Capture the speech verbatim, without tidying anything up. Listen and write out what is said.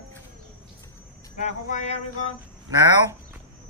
Nào, không ai em đi con. Nào.